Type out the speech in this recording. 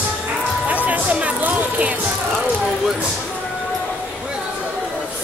Watch out for my vlog camera. I don't know what.